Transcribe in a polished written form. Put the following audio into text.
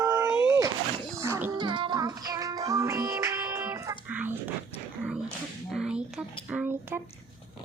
ย เด็กน้อย ไอกัดไอกัดไอกัดไอกัด